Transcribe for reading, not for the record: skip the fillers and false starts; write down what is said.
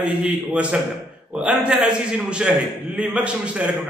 عليه وسلم. وأنت عزيزي المشاهد اللي ماكش مشترك.